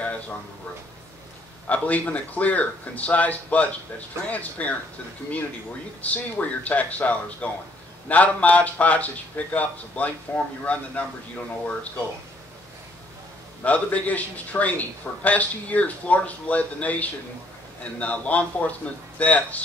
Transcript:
Guys on the road. I believe in a clear, concise budget that's transparent to the community where you can see where your tax dollar is going. Not a modge podge that you pick up, it's a blank form, you run the numbers, you don't know where it's going. Another big issue is training. For the past 2 years, Florida's led the nation in law enforcement deaths.